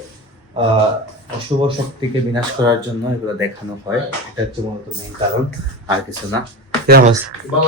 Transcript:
অশুভ শক্তিকে বিনাশ করার জন্য এগুলো দেখানো হয়। এটা হচ্ছে মূলত মেইন কারণ, আর কিছু না। কি অবস্থা?